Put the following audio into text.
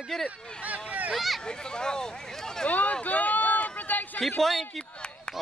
Get it. Good, good protection. Keep playing. Keep.